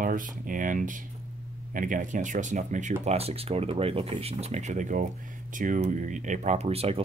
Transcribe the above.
And again, I can't stress enough, make sure your plastics go to the right locations. Make sure they go to a proper recycle.